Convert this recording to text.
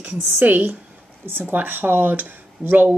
You can see there's some quite hard rolls.